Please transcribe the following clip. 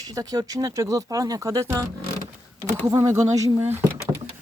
Taki odcineczek z odpalania kadeta. Wychowamy go na zimę.